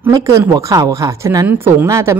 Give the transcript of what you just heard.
ไม่เกินหัวเข่าค่ะฉะนั้นสูงน่าจะ